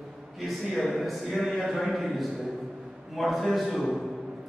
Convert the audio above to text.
KCl અને Cl અહીંયા join થઈ જશે. મળશે શું?